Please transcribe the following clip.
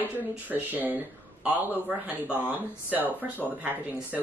Hydronutrition All Over Honey Balm. So first of all, the packaging is so